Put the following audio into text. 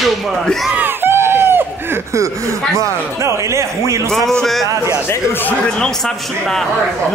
Mano. Mano. Não, ele é ruim, ele não sabe chutar, viado. Eu juro, ele não sabe chutar.